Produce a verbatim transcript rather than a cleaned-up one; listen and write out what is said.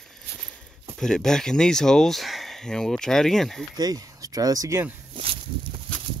Put it back in these holes and we'll try it again. Okay, let's try this again.